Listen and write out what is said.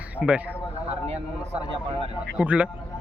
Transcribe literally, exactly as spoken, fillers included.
बर. हरण्यान सरजा पळणार आहे. कुठलं?